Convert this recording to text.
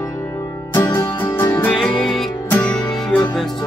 Make me a vessel.